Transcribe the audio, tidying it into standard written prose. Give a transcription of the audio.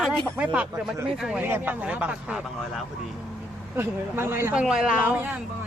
บอกไม่ปักเดี๋ยวมันจะไม่สวย นี่ไงปักจะได้บังขาบังรอยร้าวพอดี บางรอย บางรอยร้าว